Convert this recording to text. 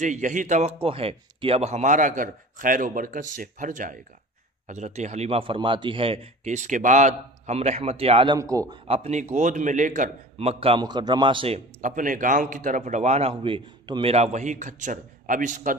यही तवक्को है कि अब हमारा घर खैर व बरकत से भर जाएगा। हज़रत हलीमा फरमाती है कि इसके बाद हम रहमत आलम को अपनी गोद में लेकर मक्का मुकर्रमा से अपने गांव की तरफ रवाना हुए तो मेरा वही खच्चर अब इस।